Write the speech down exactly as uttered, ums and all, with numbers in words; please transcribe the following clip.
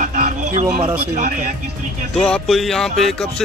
कि वो हमारा सहयोग करें। तो आप यहाँ पे कब से?